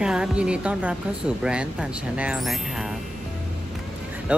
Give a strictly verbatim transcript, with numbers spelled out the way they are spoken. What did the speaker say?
ครับยินดีต้อนรับเข้าสู่แบรนด์ตัน Channel นะครับ แล้ว